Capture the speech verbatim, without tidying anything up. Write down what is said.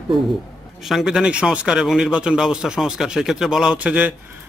প্রভু। সাংবিধানিক সংস্কার এবং নির্বাচন ব্যবস্থা সংস্কার, সেক্ষেত্রে বলা হচ্ছে যে।